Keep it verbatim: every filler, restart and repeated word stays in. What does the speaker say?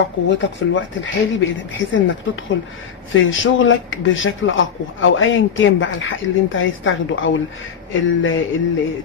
قوتك في الوقت الحالي بحيث انك تدخل في شغلك بشكل أقوى، أو ايا كان بقى الحق اللي انت عايز تاخده، أو ال ال.